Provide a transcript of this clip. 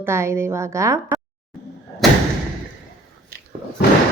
ಇದೆ ಇವಾಗ.